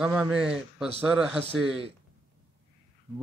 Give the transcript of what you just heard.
غمه مې په سر هسې.